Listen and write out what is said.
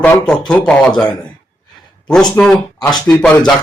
Total তথ্য পাওয়া যায় না। প্রশ্ন আসতেই পারে।